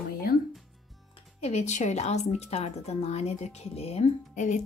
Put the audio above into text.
Evet, şöyle az miktarda da nane dökelim. Evet.